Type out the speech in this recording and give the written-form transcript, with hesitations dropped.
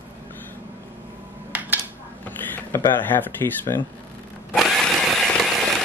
About a half a teaspoon.